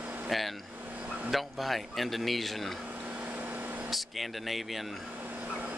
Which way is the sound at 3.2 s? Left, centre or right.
Right.